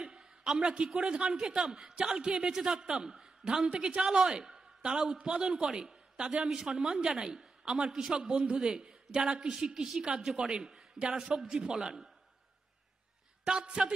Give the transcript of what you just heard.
আমরা কি করে ধান খেতাম, চাল খেয়ে বেঁচে থাকতাম, ধান থেকে চাল হয়, তারা উৎপাদন করে, তাদের আমি সম্মান জানাই। আমার কৃষক বন্ধুদের, যারা কৃষি কার্য করেন, যারা সবজি ফলান। তার সাথে।